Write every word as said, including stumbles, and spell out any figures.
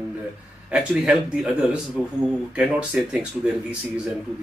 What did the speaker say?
uh, actually help the others who cannot say things to their V Cs and to the